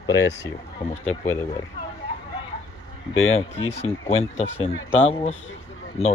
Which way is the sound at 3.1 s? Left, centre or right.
Left.